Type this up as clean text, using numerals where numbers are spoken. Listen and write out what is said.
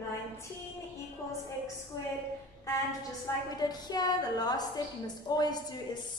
19 equals x squared. And just like we did here, the last step you must always do is